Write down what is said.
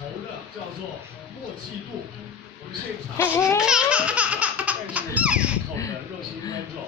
的叫做默契度，我们现场，但是一口的热心观众。